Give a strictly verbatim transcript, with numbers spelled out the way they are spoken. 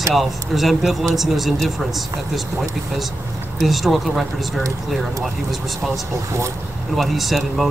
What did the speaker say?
There's ambivalence and there's indifference at this point because the historical record is very clear on what he was responsible for and what he said in.